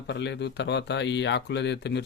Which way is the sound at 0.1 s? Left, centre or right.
Left.